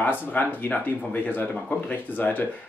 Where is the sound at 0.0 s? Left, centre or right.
Left.